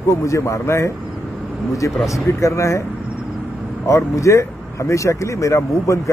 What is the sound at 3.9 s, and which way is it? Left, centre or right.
Speech, left.